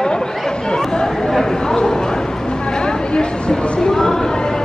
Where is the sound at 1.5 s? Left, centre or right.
Left.